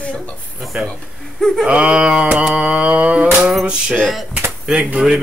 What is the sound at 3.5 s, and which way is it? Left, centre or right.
Music, centre.